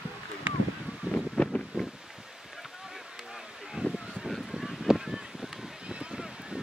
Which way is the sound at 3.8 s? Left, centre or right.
Right.